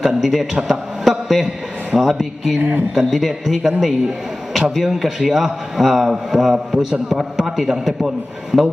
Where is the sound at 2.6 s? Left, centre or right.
Right.